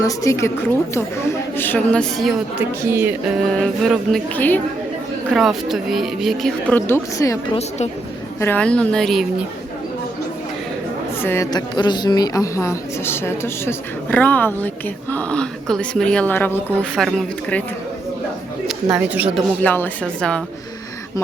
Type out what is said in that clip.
Настільки круто, що в нас є от такі виробники крафтові, в яких продукція просто реально на рівні. Це я так розумію, ага, це ще тут щось. Равлики. А, колись мріяла равликову ферму відкрити. Навіть вже домовлялася за.